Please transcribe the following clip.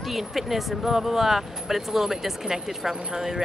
and fitness and blah, blah, blah, but it's a little bit disconnected from kind of the